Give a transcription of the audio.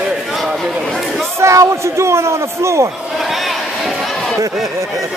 Sal, what you doing on the floor?